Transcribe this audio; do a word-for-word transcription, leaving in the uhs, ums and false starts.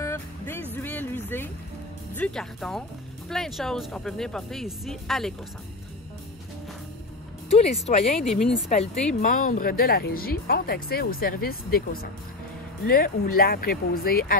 Des huiles usées, du carton, plein de choses qu'on peut venir porter ici à l'éco-centre. Tous les citoyens des municipalités membres de la régie ont accès au service d'Écocentre. Le ou la préposé à